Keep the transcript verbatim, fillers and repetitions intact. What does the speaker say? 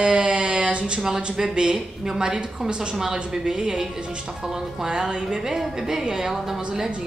É, a gente chama ela de bebê. Meu marido que começou a chamar ela de bebê, e aí a gente tá falando com ela e bebê, bebê, e aí ela dá umas olhadinhas.